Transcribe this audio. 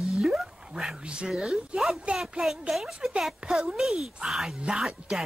Look, Rosie. Yeah, they're playing games with their ponies. I like